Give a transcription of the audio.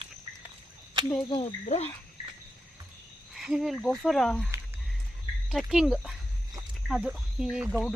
ಬೇಗ ಎದ್ದರೆ we will go for trekking. ಅದು ಈ ಗೌಡ್ರು.